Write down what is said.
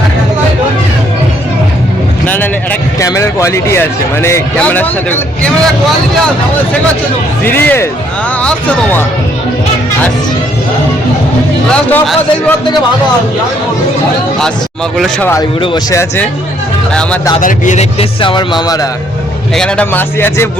না না না, একটা ক্যামেরার কোয়ালিটি আছে, মানে ক্যামেরার সাথে। ক্যামেরা কোয়ালিটি আছে, আমাদের শেখাচ্ছে তো। সিরিয়াস? হ্যাঁ, আসছে তোমার। আসছে। লাস্ট অফ দেখবি, ওর থেকে ভালো আসবে। আসছে। মামাগুলো সব আইবুড়ো বসে আছে, আর আমার দাদার বিয়ে দেখতে এসছে আমার মামারা। এখানে একটা মাসি আছে।